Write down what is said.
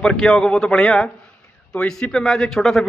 पर किया होगा वो तो बढ़िया है। तो इसी पे मैं आज एक छोटा सा।